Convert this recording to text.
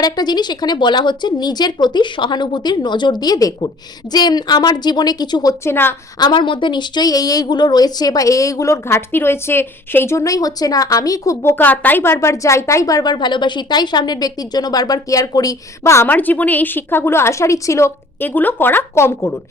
একটা জিনিস এখানে বলা হচ্ছে, নিজের প্রতি সহানুভূতির নজর দিয়ে দেখুন যে আমার জীবনে কিছু হচ্ছে না, আমার মধ্যে নিশ্চয়ই এই এইগুলো রয়েছে বা এই এইগুলোর ঘাটতি রয়েছে, সেই জন্যই হচ্ছে না, আমি খুব বোকা, তাই বারবার যাই, তাই বারবার ভালোবাসি, তাই সামনের ব্যক্তির জন্য বারবার কেয়ার করি, বা আমার জীবনে এই শিক্ষাগুলো আসারই ছিল, এগুলো করা কম করুন।